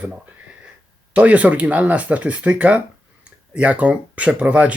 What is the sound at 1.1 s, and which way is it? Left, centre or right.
Speech, right.